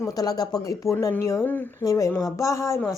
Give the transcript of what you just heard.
Mo talaga pag-ipunan yun. Di ba, yung mga bahay, mga